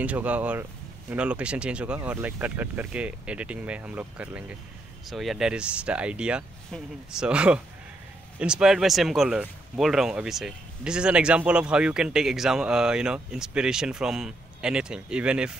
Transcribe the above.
Change होगा और location change होगा और like cut cut करके एडिटिंग में हम लोग कर लेंगे। So yeah, that is the idea. So inspired by Same Collar बोल रहा हूँ अभी से। This is an example of how you can take inspiration from anything, even if.